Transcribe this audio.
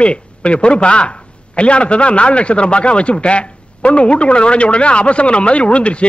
கொஞ்சம் பொறுப்பா, கல்யாணத்தை தான் 4 நட்சத்திரம் பார்க்க வச்சு விட்டேன். பொண்ணு வீட்டுக்குள்ள நுழைஞ்ச உடனே அபசங்கனம் மாதிரி விழுந்துருச்சு.